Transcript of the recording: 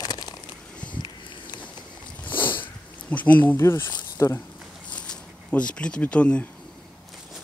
Может, бомбоубежище старое? Вот здесь плиты бетонные.